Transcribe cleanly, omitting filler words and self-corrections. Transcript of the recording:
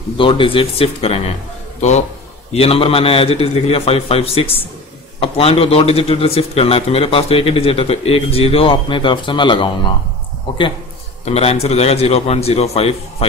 दो digit shift करेंगे। तो ये नंबर मैंने as it is लिख लिया 556। अब पॉइंट को दो डिजिट इधर शिफ्ट करना है, तो मेरे पास तो एक ही डिजिट है, तो एक जीरो अपने तरफ से मैं लगाऊंगा। ओके, तो मेरा आंसर हो जाएगा 0.05।